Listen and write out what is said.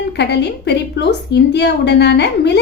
கடலின் பெரிப்ளூஸ் இந்தியாவுடனான.